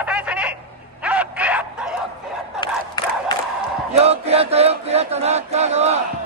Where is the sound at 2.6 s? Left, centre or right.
Centre.